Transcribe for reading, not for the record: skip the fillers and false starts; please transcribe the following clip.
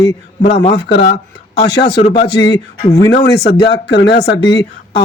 मला माफ करा, अशा स्वरूपाची विनवणी सध्या करण्यासाठी.